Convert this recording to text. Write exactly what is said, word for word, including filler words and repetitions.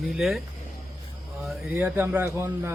নিলে এরিয়াতে আমরা এখন।